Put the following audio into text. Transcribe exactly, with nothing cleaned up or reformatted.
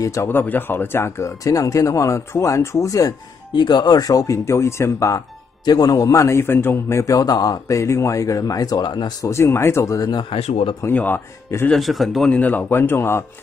也找不到比较好的价格。前两天的话呢，突然出现一个二手品丢一千八，结果呢，我慢了一分钟没有标到啊，被另外一个人买走了。那所幸买走的人呢，还是我的朋友啊，也是认识很多年的老观众了啊。